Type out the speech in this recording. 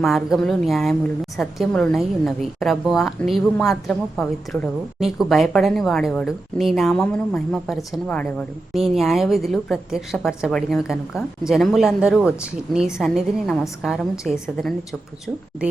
మార్గములు న్యాయములను సత్యములునై ఉన్నవి. ప్రభువా, నీవు మాత్రము పవిత్రుడవు. నీకు భయపడని వాడెవడు? నీ నామమును మహిమపరచని వాడెవడు? నీ న్యాయవిధులు ప్రత్యక్షపరచబడినవి కనుక జనములందరూ వచ్చి నీ సన్నిధిని నమస్కారము చేసెదరని చెప్పుచు.